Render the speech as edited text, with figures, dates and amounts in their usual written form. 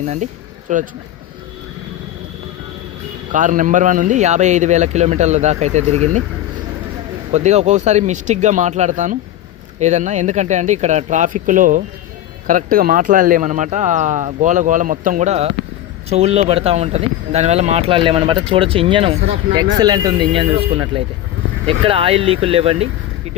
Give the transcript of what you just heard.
అయిందండి. చూడొచ్చు, car number 1 ఉంది. 55,000 కిలోమీటర్ల దాకా అయితే తిరిగింది. కొద్దిగా ఒక్కొక్కసారి మిస్టేక్గా మాట్లాడతాను ఏదన్నా, ఎందుకంటే అండి ఇక్కడ ట్రాఫిక్లో కరెక్ట్గా మాట్లాడలేమన్నమాట. ఆ గోల గోల మొత్తం కూడా చెవుల్లో పడతా ఉంటుంది, దానివల్ల మాట్లాడలేమన్నమాట. చూడొచ్చు, ఇంజన్ ఎక్సలెంట్ ఉంది. ఇంజన్ చూసుకున్నట్లయితే ఎక్కడ ఆయిల్ లీకులు లేవండి. ఇటు.